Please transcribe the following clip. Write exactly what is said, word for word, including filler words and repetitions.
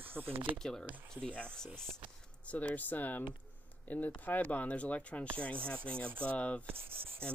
Perpendicular to the axis. So there's some, in the pi bond, there's electron sharing happening above and